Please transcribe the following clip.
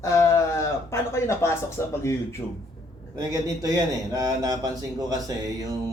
Paano kayo napasok sa pag-YouTube? Kaya ganito yan eh, napansin ko kasi yung